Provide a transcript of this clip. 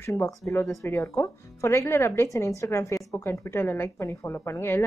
Box below this video இருக்கும். For regular updates in Instagram, Facebook and ட்விட்டரில் like பண்ணி follow பண்ணுங்கள். எல்லா.